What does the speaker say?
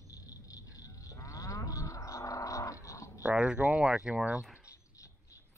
Ryder's going wacky worm.